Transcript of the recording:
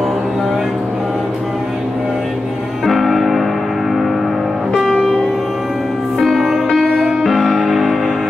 Like my mind right now. Don't forget me.